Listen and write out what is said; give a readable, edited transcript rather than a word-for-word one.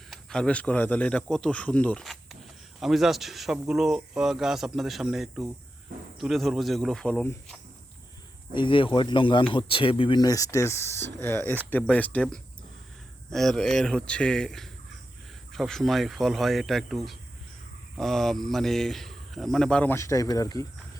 Harvest করা হয় তাহলে এটা কত সুন্দর। আমি জাস্ট সবগুলো গাছ আপনাদের সামনে একটু তুলে ধরবো যেগুলো ফলন। এই যে হোয়াইট লঙ্গান হচ্ছে বিভিন্ন stage, step by step এর হচ্ছে সব সময় ফল হয়। এটা একটু মানে মানে 12 মাসি টাইপের আর কি।